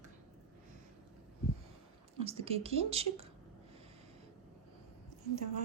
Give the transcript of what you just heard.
Ось такий кінчик. І давай.